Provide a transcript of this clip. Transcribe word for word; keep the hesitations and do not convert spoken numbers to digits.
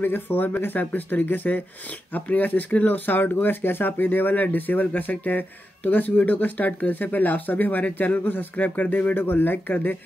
के फ़ोन में कैसे आप किस तरीके से अपने guys screen lock sound को गाइस कैसे आप इनेबल या डिसेबल कर सकते हैं। तो गाइस वीडियो को स्टार्ट करने से पहले आप सभी हमारे चैनल को सब्सक्राइब कर दे, वीडियो को लाइक कर दे।